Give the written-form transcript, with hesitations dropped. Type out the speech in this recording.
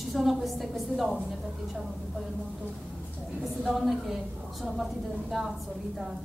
Ci sono queste donne, perché diciamo che poi è molto, queste donne che sono partite da Milazzo, Rita.